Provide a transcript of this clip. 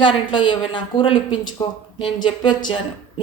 గారింట్లో ఏవైనా కూరలు ఇప్పించుకో, నేను చెప్పి వచ్చాను.